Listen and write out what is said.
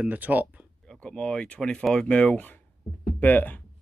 In the top, I've got my 25mm bit.